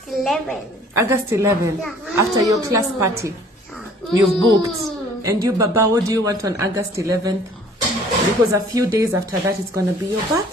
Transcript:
11. August 11th. Yeah. After your class party. Yeah. You've booked. And you, Baba, what do you want on August 11th? Because a few days after that, it's going to be your birthday.